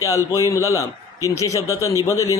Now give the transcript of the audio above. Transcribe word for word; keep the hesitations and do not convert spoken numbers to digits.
त्या अल्पवयीन मुलाला तीनशे शब्दाचा निबंध लिहिण्यास.